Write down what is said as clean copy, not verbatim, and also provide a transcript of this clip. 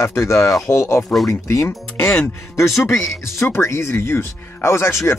After the whole off-roading theme, and they're super, super easy to use. I was actually at